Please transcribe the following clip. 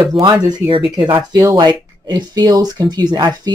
of Wands is here because I feel like it feels confusing. I feel